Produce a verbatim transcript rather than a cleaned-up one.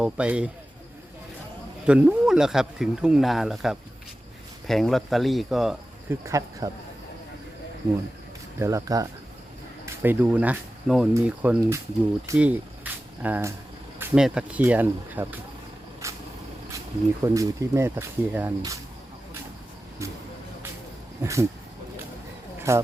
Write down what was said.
ไป จนนู่นแล้วครับ ถึงทุ่งนาแล้วครับ แผงลอตเตอรี่ก็คึกคักครับ นู่นเดี๋ยวเราก็ ไปดูนะโน่นมีคนอยู่ที่ อ่าแม่ตะเคียนครับ มีคนอยู่ที่แม่ตะเคียน ครับ